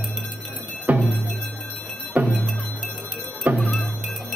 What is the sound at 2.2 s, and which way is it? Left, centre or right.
Music, right.